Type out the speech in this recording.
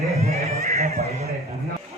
ผู้ใดบ่ไปบ่ได้บุญนำ